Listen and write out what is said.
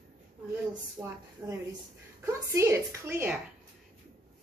My little swipe, oh, there it is. Can't see it, it's clear.